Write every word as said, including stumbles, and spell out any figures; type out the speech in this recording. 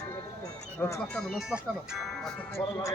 Los মাছ কেন, lose মাছ কেন?